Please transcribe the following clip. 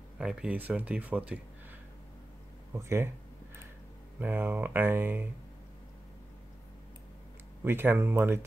IP7040. Okay, now we can monitor.